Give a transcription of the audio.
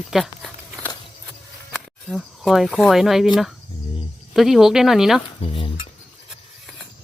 จ้ะ เอาคอยคอยหน่อยพี่เนาะ นี่ ตัวที่หกได้หน่อยนี่เนาะ แม่น